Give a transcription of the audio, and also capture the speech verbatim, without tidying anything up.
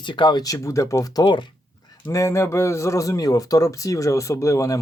Цікавить, чи буде повтор. Не, не зрозуміло, в Торопці вже особливо немає.